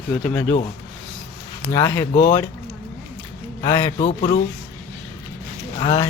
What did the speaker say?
તમે જુઓ, આ હે ગોળ, આ હે ટોપરું, આ.